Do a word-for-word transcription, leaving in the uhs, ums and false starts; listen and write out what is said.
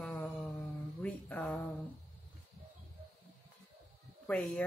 Uh, re, uh, prayer.